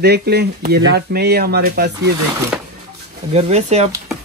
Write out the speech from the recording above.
देख लें, ये लाट में ये हमारे पास, ये देखिए अगर वैसे आप।